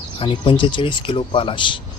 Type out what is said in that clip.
आणि 45 किलो पालाश.